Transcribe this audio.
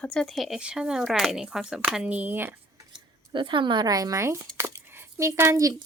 เขาจะ take action อะไรในความสัมพันธ์นี้อ่ะ เขาจะทำอะไรไหม มีการหยิบ